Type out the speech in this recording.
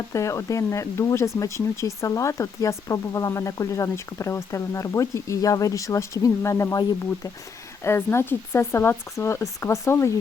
Один дуже смачнючий салат. От я спробувала, мене коліжаночка пригостила на роботі, і я вирішила, що він в мене має бути. Значить, це салат з квасолею.